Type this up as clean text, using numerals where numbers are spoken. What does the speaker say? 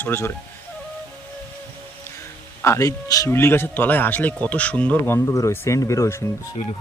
ঝরে ঝরে। আর এই শিউলি গাছের তলায় আসলে কত সুন্দর গন্ধ বেরোয়, সেন্ট বেরোয় শিউলি।